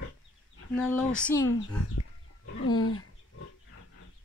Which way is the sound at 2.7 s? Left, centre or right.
Left.